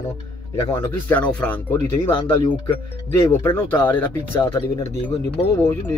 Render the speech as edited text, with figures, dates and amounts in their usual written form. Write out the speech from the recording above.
Mi raccomando, Cristiano o Franco, ditemi manda Luke, devo prenotare la pizzata di venerdì, quindi boh, boh, boh,